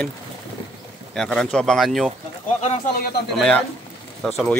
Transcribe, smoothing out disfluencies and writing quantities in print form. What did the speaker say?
Yan, karancho, abangan nyo. Nakakuha ka ng saluyot, Mamaya. Sa saluyot.